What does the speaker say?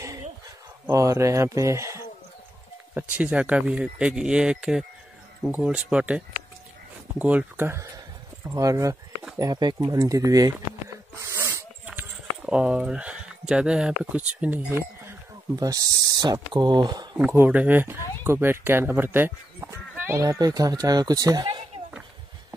और यहाँ पे अच्छी जगह भी है। ये एक गोल्ड स्पॉट है गोल्फ का। और यहाँ पे एक मंदिर भी है। और ज़्यादा यहाँ पे कुछ भी नहीं है, बस आपको घोड़े में को बैठ के आना पड़ता है। और यहाँ पे जगह कुछ है।